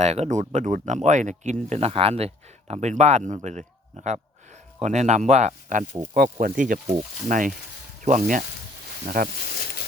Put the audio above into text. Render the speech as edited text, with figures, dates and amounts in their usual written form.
แต่ก็ดูดมาดูดน้ำอ้อยเนี่ยกินเป็นอาหารเลยทำเป็นบ้านมันไปเลยนะครับ ก็แนะนำว่าการปลูกก็ควรที่จะปลูกในช่วงเนี้ย นะครับ